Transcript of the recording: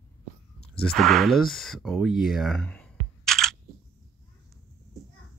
Is this the gorillas? Oh yeah.